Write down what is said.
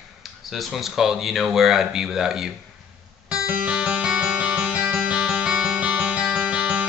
So this one's called You Know Where I'd Be Without You.